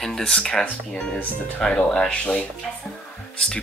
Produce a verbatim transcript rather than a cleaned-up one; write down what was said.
Hindus Caspian is the title, Ashley. I saw. Stupid.